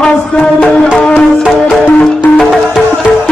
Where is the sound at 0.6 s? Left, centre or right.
Left.